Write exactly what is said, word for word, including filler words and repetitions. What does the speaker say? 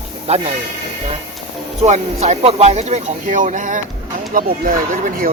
ด้านในนะ ส่วนสายปลดไวก็จะเป็นของเฮลนะฮะทั้งระบบเลยก็จะเป็นเฮล